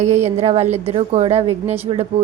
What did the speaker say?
అలాగే ఇంద్ర వాళ్ళిద్దరూ కూడా విఘ్నేశ్వరుడు.